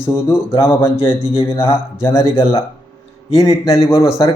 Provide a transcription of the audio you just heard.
ಗ್ರಾಮ ಪಂಚಾಯಿತಿಗೆ ವಿನಃ ಜನರಿಗಲ್ಲ. ಈ ನಿಟ್ಟಿನಲ್ಲಿ ಓರ್ವ.